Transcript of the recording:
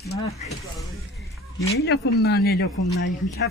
Bak. Ne lokumlar ne lokumlar.